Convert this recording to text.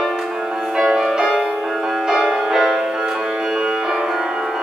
(no speech)